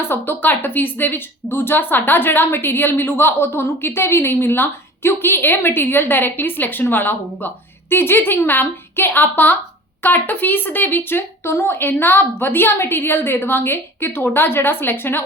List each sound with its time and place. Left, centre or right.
0.0 s a woman's voice: left